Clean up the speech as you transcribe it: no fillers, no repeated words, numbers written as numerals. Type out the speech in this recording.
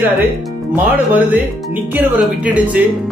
மாடு வருது, நிக்கிறவரை விட்டுடுச்சு.